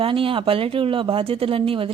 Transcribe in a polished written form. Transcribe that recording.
కానీ ఆ పల్లెటూళ్ళలో బాధ్యతలన్నీ.